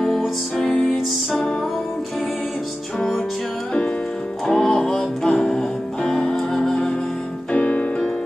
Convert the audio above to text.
Old sweet song keeps Georgia on my mind.